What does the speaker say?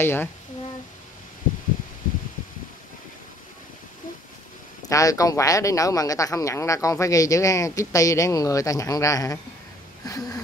Hả? Vâng. Trời, con vẽ đi nữa mà người ta không nhận ra, con phải ghi chữ Kitty để người ta nhận ra hả?